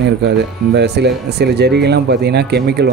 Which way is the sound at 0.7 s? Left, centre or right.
Right.